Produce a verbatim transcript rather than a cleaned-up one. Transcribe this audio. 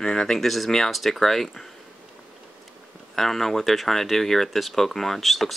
And then I think this is Meowstic, right? I don't know what they're trying to do here at this Pokemon. It just looks